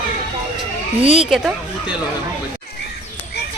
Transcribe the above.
હી કે તો. ઉતેલો.